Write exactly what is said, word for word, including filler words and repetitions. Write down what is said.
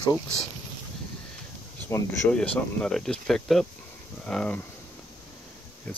Folks, just wanted to show you something that I just picked up. Um, it's